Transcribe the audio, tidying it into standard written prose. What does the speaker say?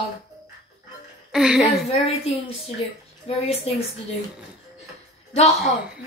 He has various things to do. Various things to do. Dog!